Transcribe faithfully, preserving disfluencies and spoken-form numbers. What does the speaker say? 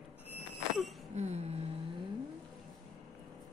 อืม